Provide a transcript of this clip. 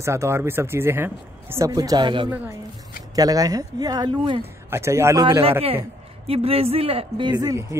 साथ और भी सब चीज़ें हैं, सब कुछ जाएगा। क्या लगाए हैं? ये आलू हैं। अच्छा, ये आलू भी लगा रखे हैं। ये ब्रेजिल है, बेजिल।